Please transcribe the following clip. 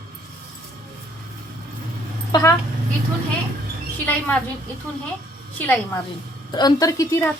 पहा, इथून हे शिलाई मार्जिन, इथून हे शिलाई मार्जिन, तर अंतर किती राहत?